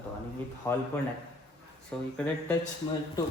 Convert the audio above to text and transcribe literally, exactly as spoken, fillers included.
आणि with hall पण आहे. सो इकडे टच.